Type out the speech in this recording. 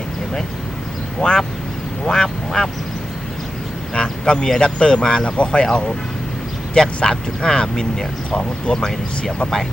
เห็นไหม วับ วับวับ นะก็มีอะแดปเตอร์มาเราก็ค่อยเอา แจ็ค 3.5 มิลเนี่ยของตัวใหม่เสียบเข้าไป